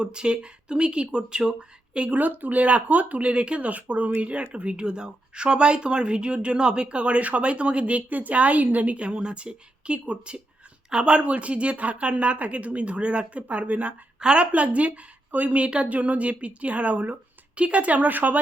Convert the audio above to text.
করছে, তুমি কি করছো, এগুলো তুলে রাখো। তুলে রেখে 10-15 মিনিটের একটা ভিডিও দাও। সবাই তোমার ভিডিওর জন্য অপেক্ষা করে, সবাই তোমাকে দেখতে চায় ইন্দ্রাণী কেমন আছে, কি করছে। আবার বলছি, যে থাকার না তাকে তুমি ধরে রাখতে পারবে না। খারাপ লাগছে ওই মেয়েটার জন্য যে পিতৃহারা হলো। ঠিক আছে, আমরা সবাই।